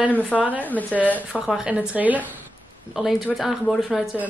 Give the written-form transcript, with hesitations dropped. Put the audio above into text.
En mijn vader met de vrachtwagen en de trailer. Alleen het werd aangeboden vanuit de